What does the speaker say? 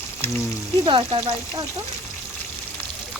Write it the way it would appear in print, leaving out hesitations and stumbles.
কি দরকার বাড়িতে অত?